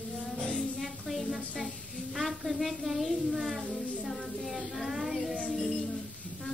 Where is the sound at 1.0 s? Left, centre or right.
Centre.